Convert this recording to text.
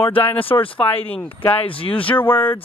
More dinosaurs fighting. Guys, use your words.